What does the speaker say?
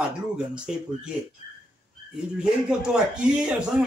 Madruga, não sei porquê. E do jeito que eu tô aqui, eu só não